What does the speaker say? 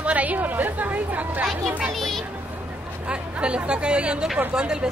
Ahí, Bye, Kimberly. Ay, se le está cayendo el cordón del vestido.